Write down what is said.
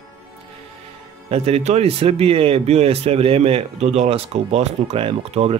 Na teritoriji Srbije bio je sve vreme do dolaska u Bosnu krajem oktobra.